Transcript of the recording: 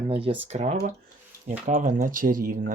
Вона яскрава, яка вона чарівна.